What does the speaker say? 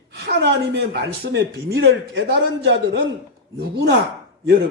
하나님의 말씀의 비밀을 깨달은 자들은 누구나 여러분.